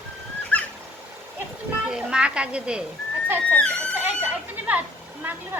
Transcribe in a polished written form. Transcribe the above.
একটু মা। মাকে আগে দে। আচ্ছা আচ্ছা আচ্ছা আচ্ছা, এটা নিবা, মাকে।